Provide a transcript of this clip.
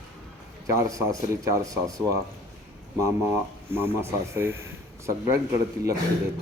चार सासरे, चार सासवा, मामा, मामा सासरे सगळ्यांकडे ती लक्ष देत.